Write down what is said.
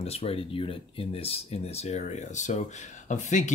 Rated unit in this area. So I'm thinking.